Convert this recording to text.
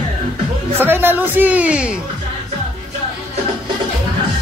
Sakay na, Lucy!